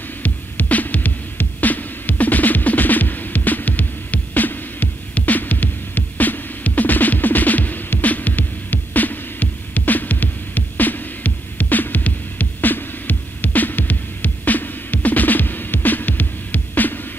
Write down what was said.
(no speech)